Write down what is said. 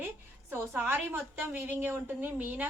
So sorry మొత్తం వీవింగే ఉంటుంది. మీనా.